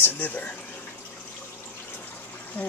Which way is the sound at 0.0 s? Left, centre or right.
Left.